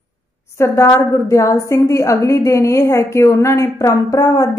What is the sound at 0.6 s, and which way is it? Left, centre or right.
A woman's voice, left.